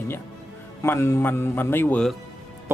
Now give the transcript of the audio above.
อย่างเงี้ย มันไม่ work.